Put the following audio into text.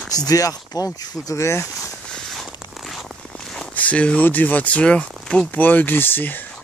C'est des harpons qu'il faudrait. C'est roues des voitures pour pas glisser.